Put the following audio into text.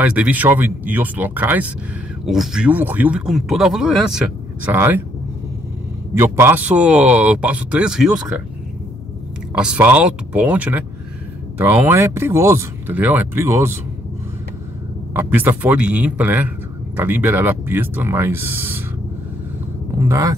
Daí chove em outros locais, o rio vem com toda a violência, sabe? E eu passo três rios, cara. Asfalto, ponte, né? Então é perigoso, entendeu? É perigoso. A pista foi limpa, né? Tá liberada a pista, mas não dá.